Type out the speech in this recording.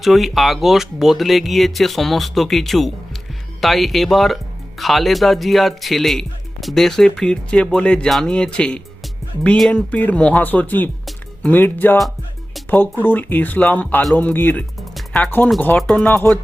5ই August বদলে গিয়েছে সমস্ত কিছু। তাই এবার খালেদা জিয়ার ছেলে দেশে ফিরছে বলে জানিয়েছে বিএনপির মহাসচিব মির্জা ফখরুল ইসলাম আলমগীর। এখন ঘটনা।